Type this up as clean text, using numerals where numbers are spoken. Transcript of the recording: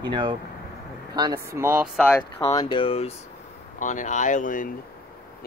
You know, kind of small sized condos on an island.